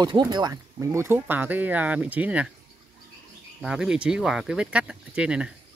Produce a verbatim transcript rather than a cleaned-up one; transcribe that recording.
Bôi thuốc nha các bạn, mình bôi thuốc vào cái vị trí này nè, vào cái vị trí của cái vết cắt ở trên này nè.